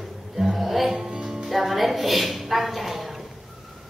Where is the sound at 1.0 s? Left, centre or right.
Centre.